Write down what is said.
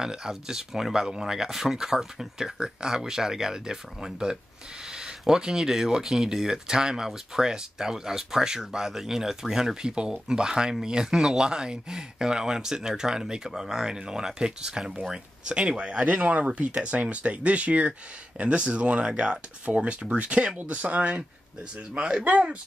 I was disappointed by the one I got from Carpenter. I wish I'd have got a different one, but what can you do? What can you do? At the time I was pressed. I was pressured by the, 300 people behind me in the line. And when I'm sitting there trying to make up my mind, and the one I picked was kind of boring. So anyway, I didn't want to repeat that same mistake this year. And this is the one I got for Mr. Bruce Campbell to sign. This is my Boom.